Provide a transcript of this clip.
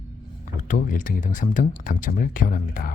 로또 1등, 2등, 3등 당첨을 기원합니다.